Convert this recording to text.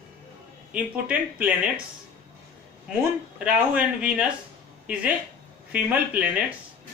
Important planets: Moon, Rahu and Venus is a female planets.